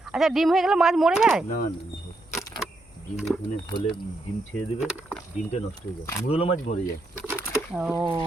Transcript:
আচ্ছা, ডিম হয়ে গেলে মাছ মরে যায়? না না না, ডিম এখানে হলে ডিম ছেড়ে দেবে, ডিমটা নষ্ট হয়ে যায়, মুরলা মাছ মরে যায়। ও।